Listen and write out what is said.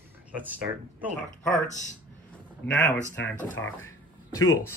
Let's start building. Talk parts. Now it's time to talk tools.